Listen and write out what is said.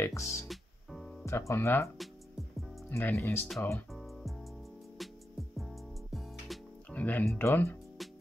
Tap on that and then install, and then done.